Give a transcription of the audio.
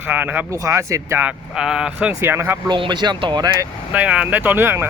คานะครับ ลูกค้าเสร็จจากเครื่องเสียงนะครับ ลงไปเชื่อมต่อได้งานได้ต่อเนื่องนะ